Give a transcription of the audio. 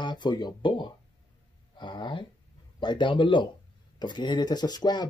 For your boy. All right? Right down below. Don't forget to hit that subscribe.